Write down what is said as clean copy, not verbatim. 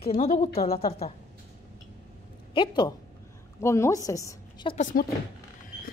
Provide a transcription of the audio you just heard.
Que no te gusta la tarta. Esto, con nueces. Сейчас посмотрим.